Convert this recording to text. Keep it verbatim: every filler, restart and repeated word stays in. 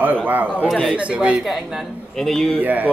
Oh wow. Okay, Oh, definitely worth so we getting then. And you Yeah.